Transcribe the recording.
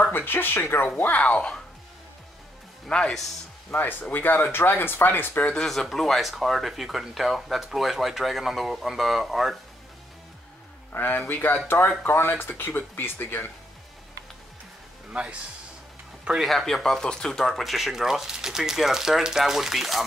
Magician Girl, wow. Nice, nice. We got a Dragon's Fighting Spirit. This is a Blue Eyes card, if you couldn't tell. That's Blue Eyes White Dragon on the art. And we got Dark Garnex, the Cubic Beast again. Nice. I'm pretty happy about those two Dark Magician Girls. If we could get a third, that would be